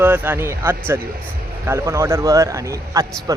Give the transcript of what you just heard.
आणि आजचा दिवस, काल पण ऑर्डरवर आणि आज पण.